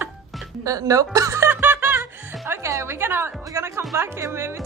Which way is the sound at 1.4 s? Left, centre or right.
Right.